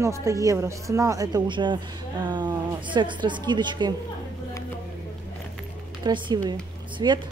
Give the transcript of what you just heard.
90 евро. Цена это уже с экстра скидочкой. Красивый цвет.